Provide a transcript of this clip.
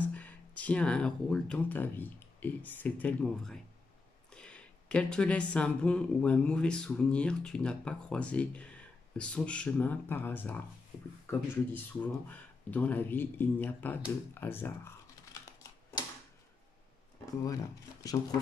Tient un rôle dans ta vie. Et c'est tellement vrai. Qu'elle te laisse un bon ou un mauvais souvenir, tu n'as pas croisé son chemin par hasard. Comme je le dis souvent, dans la vie, il n'y a pas de hasard. Voilà, j'en profite.